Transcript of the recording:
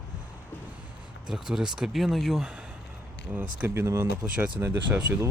Трактори з кабіною. З кабінами на площадці найдешевший.